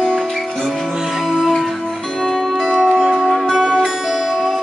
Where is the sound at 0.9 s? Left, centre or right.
Centre.